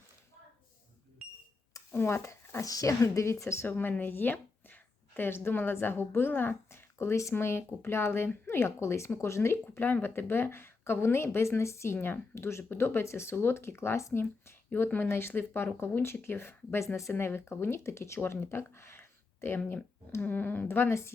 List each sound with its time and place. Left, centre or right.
1.9 s speech: left
3.7 s a woman's voice: left
11.9 s speech: left